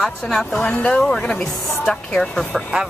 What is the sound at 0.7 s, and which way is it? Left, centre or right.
Speech, left.